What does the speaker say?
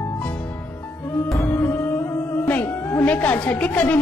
نہیں، ہن ایہہ گھر چھڈ کے کدی۔